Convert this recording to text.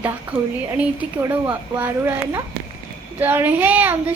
दाखवली. आणि इथे केवढं वारुळ आहे ना. तर आणि हे आमचं.